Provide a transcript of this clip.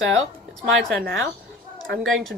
So, it's my turn now. I'm going to